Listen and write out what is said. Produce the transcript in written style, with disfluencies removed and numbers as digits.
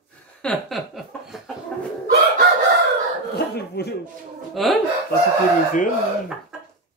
Tá se А? Tá se piruzando, né?